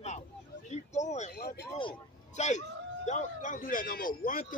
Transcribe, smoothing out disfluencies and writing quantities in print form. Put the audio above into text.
Out. Keep going. Run through him. Chase, don't do that no more. Run through.